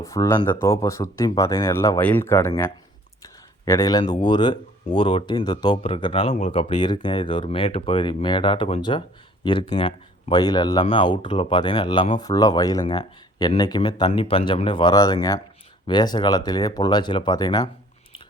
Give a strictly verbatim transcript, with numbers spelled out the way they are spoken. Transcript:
ஃபுல்லாக இந்த தோப்பை சுற்றியும் பார்த்தீங்கன்னா எல்லாம் வயல் காடுங்க. இடையில இந்த ஊர் ஊர் ஒட்டி இந்த தோப்பு இருக்கிறனால உங்களுக்கு அப்படி இருக்குங்க. இது ஒரு மேட்டு பகுதி, மேடாட்டம் கொஞ்சம் இருக்குங்க. வயல் எல்லாமே அவுட்டரில் பார்த்தீங்கன்னா எல்லாமே ஃபுல்லாக வயலுங்க. என்றைக்குமே தண்ணி பஞ்சம்னே வராதுங்க. வேச காலத்திலேயே பொள்ளாச்சியில் பார்த்தீங்கன்னா.